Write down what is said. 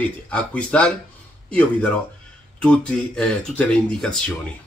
Acquistare, io vi darò tutte le indicazioni.